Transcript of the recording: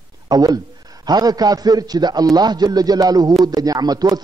اول، هغه کافر چې د الله جل جلاله د نعمتو.